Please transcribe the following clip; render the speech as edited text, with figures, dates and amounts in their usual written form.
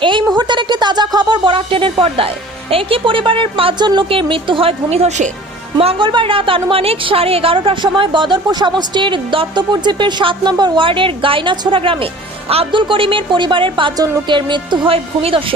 এই মুহূর্তের একটি তাজা খবর বরাক টেনের পর্দায়। একই পরিবারের 5 জন লোকের মৃত্যু হয় ভূমিধসে। মঙ্গলবার রাত আনুমানিক 11:30টার সময় বদরপুর সমষ্টির দত্তপুর জিপির 7 নম্বর ওয়ার্ডের গাইনাছড়া গ্রামে আব্দুল করিমের পরিবারের 5 জন লোকের মৃত্যু হয় ভূমিধসে।